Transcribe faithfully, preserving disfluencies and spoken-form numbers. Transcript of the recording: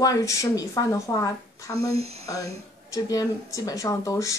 关于吃米饭的话，他们嗯这边基本上都是。